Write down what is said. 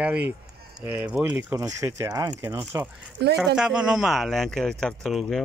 Magari voi li conoscete anche, non so. Noi trattavano male anche le tartarughe.